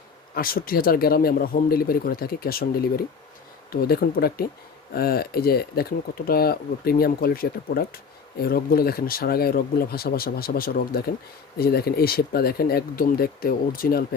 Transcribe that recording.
68,000 গ্রামে আমরা home delivery করে থাকি, cash on delivery. তো দেখুন প্রোডাক্টটি, এই যে দেখেন কতটা প্রিমিয়াম কোয়ালিটির একটা প্রোডাক্ট। এই রকগুলো দেখেন, সারা গায়ে রকগুলো ভাসা ভাসা ভাসা ভাসা রক দেখেন। এই যে দেখেন এই শেপটা দেখেন, একদম দেখতে অরিজিনাল।